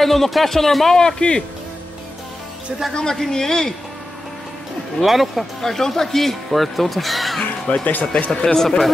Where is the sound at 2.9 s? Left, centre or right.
Centre.